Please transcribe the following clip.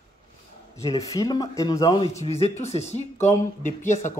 Je le filme et nous allons utiliser tout ceci comme des pièces à